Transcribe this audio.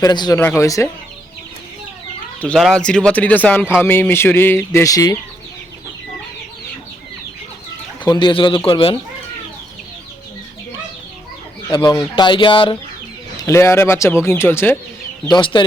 রেফারেন্সের জন্য রাখা হয়েছে। তো যারা জিরো বাচ্চা নিতে চান, ফার্মি, মিশরি, দেশি, ফোন দিয়ে যোগাযোগ করবেন। এবং টাইগার লেয়ারে বাচ্চা বুকিং চলছে 10 তারিখ।